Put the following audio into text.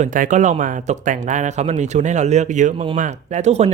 สนใจก็ลองมาตกแต่งได้นะครับ มันมีชุดให้เราเลือกเยอะมากๆ และทุกคน